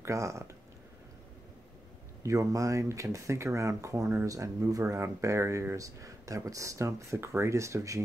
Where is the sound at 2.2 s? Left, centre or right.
Right.